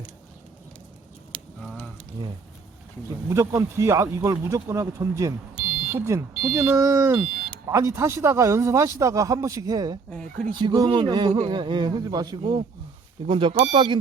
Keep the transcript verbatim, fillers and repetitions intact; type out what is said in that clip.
아, 예. 무조건 뒤, 아, 이걸 무조건 하고 전진, 후진. 후진은 많이 타시다가 연습하시다가 한 번씩 해. 예, 그리 지금은 예, 흐, 예, 예, 하지 마시고 이건 저 깜빡이.